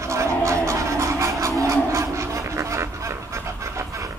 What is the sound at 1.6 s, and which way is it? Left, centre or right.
Goose, right.